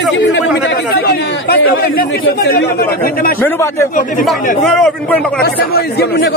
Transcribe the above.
Men nou pa te pran yo vin pran, pa konn. Pastè Moïse, gen moun nan.